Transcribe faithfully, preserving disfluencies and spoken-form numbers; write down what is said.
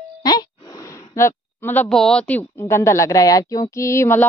हैं, मतलब मतलब बहुत ही गंदा लग रहा है यार, क्योंकि मतलब।